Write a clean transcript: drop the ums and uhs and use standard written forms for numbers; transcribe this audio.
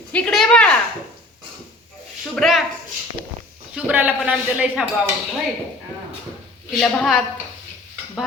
इकडे ये बाळा. शुभ्रा, शुभ्राला पण आमच्या लय शाबू आवडतो होय. तिला भात.